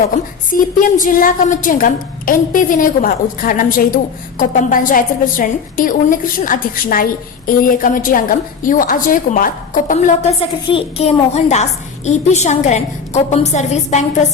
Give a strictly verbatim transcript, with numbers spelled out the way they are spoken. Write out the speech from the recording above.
യോഗം C P M ജില്ലാ committee അംഗം എൻ പി വിനയകുമാർ ഉദ്ഘാടനം ചെയ്തു. കൊപ്പം പഞ്ചായത്ത് പ്രസിഡന്റ് ടി ഉണ്ണികൃഷ്ണൻ അധ്യക്ഷനായി. ഏരിയ കമ്മിറ്റി അംഗം U Ajayakumar, Koppam local secretary K Mohandas, E P Sankaran, Koppam service bank.